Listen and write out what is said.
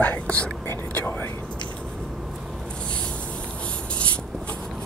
Relax and enjoy.